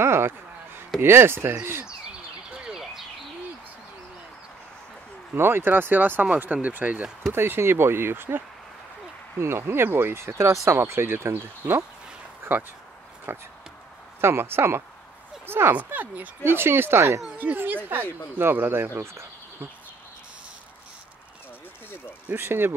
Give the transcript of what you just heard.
Tak. Jesteś. No i teraz Jola sama już tędy przejdzie. Tutaj się nie boi już, nie? No, nie boi się. Teraz sama przejdzie tędy. No, chodź, chodź. Sama, sama. Sama. Spadniesz. Nic się nie stanie. Nic. Nie spadniesz. Dobra, daj paluszka. No. Już się nie boi.